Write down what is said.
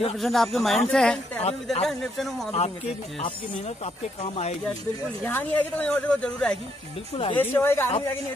100% आपके माइंड से है। आपकी मेहनत आपके काम आएगी। बिल्कुल, यहाँ नहीं आएगी तो कहीं और जगह जरूर आएगी। बिल्कुल आएगी। देश सेवा एक आर्मी।